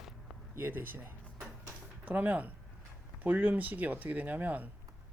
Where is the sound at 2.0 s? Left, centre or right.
Right.